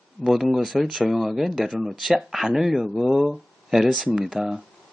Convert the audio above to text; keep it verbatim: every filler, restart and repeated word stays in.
모든 것을 조용하게 내려놓지 않으려고 애를 씁니다.